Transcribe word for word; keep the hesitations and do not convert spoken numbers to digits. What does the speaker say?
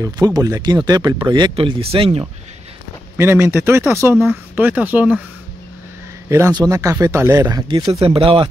Fútbol de aquí en Inotepe, el proyecto, el diseño. Miren, mientras toda esta zona, toda esta zona eran zonas cafetaleras. Aquí se sembraba.